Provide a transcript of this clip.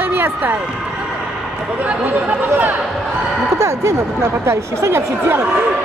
Место. Ну куда, где нападающий? Что они вообще делают?